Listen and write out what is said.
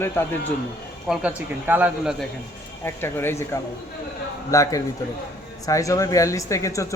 তাদের জন্য কলকা চিকেন। কালারগুলো দেখেন একটা করে, এই যে কালার ব্ল্যাকের ভিতরে, সাইজ হবে 42 থেকে 44।